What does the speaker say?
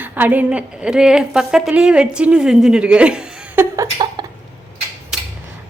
அப்படின்னு பக்கத்துலேயே வச்சுன்னு செஞ்சுன்னு இருக்கு.